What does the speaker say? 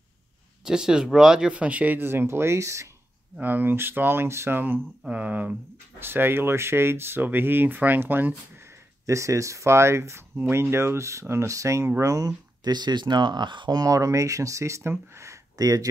This is Roger from Shades in Place. I'm installing some cellular shades over here in Franklin. This is 5 windows on the same room. This is not a home automation system. They are